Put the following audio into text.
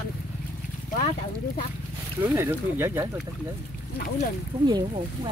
Quá trời chú sao. Lưới này được dễ dễ thôi, dễ. Nó nổi lên cũng nhiều bộ.